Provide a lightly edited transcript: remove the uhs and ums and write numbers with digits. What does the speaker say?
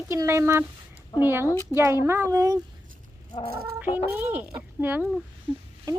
กินอะไรมาเหนียงใหญ่มากเลย ครีมมี่เหนียง อันนี้